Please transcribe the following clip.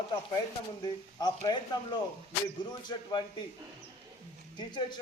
ప్రయత్నం ఉంది. ఆ ప్రయత్నంలో మీ గురువు ఇచ్చినటువంటి, టీచర్ ఇచ్చిన.